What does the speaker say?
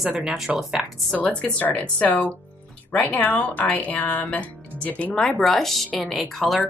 Other natural effects. So let's get started. So right now I am dipping my brush in a color